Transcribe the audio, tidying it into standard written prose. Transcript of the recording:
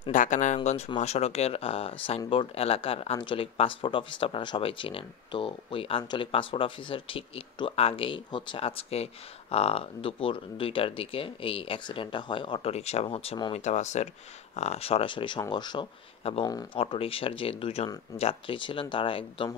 ঢাকা নারায়ণগঞ্জ মহাসড়কের সাইনবোর্ড এলাকার আঞ্চলিক পাসপোর্ট অফিস তো আপনারা সবাই চিনেন। তো ওই আঞ্চলিক পাসপোর্ট অফিসের ঠিক একটু আগেই হচ্ছে আজকে দুপুর 2টার দিকে এই অ্যাক্সিডেন্টটা হয়। অটোরিকশা এবং হচ্ছে মমিতা বাসের সরাসরি সংঘর্ষ, এবং অটোরিকশার যে দুজন যাত্রী ছিলেন তারা একদম।